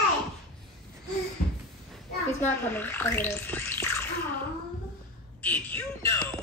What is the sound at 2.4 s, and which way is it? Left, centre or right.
Speech, centre.